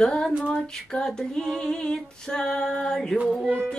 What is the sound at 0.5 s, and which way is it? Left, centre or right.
Female singing, centre.